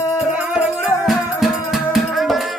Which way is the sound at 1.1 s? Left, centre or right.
Centre.